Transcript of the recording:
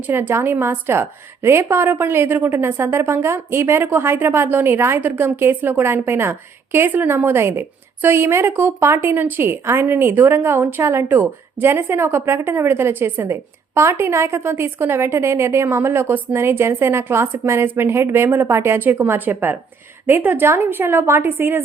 Johnny master rape ఆరోపణలు ఎదుర్కొంటున్న సందర్భంగా ఈ మేరకు హైదరాబాద్లోని రాయదుర్గం కేసులో కూడా ఆయనపైన కేసులు నమోదైంది. సో ఈ మేరకు పార్టీ నుంచి ఆయనని దూరంగా ఉంచాలంటూ జనసేన ఒక ప్రకటన విడుదల చేసింది. పార్టీ నాయకత్వం తీసుకున్న వెంటనే నిర్ణయం అమల్లోకి వస్తుందని Janasena classic management head Vemulapati Ajay Kumar చెప్పారు. దీంతో జానీ విషయంలో పార్టీ సీరియస్.